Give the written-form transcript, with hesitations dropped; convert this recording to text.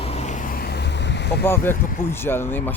Obawy, jak to pójdzie, ale no nie ma.